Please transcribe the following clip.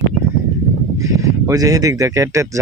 ওই যে এদিক দিয়ে কেটে।